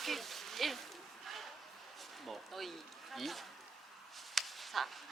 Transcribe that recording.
1. 뭐? 너 2. 2? 4.